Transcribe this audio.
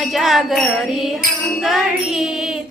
माझ्या घरी अंगणी.